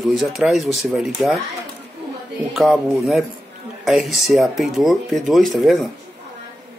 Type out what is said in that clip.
P2 atrás, você vai ligar o cabo, né, RCA P2, tá vendo?